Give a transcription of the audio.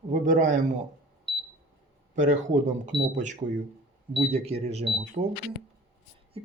Вибираємо переходом кнопочкою будь-який режим готовки. І